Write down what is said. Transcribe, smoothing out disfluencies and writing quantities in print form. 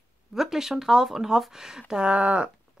wirklich schon drauf und hoffe, da